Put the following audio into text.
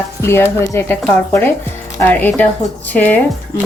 Clear হয়ে যায় এটা খাওয়ার পরে। আর এটা হচ্ছে।